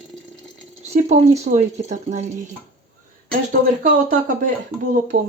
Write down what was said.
Всі повні слоїки так налію. Аж до верха отак, аби було повно.